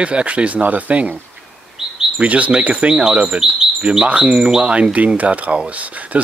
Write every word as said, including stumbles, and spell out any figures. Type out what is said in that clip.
Actually is not a thing. We just make a thing out of it. Wir machen nur ein Ding daraus. Das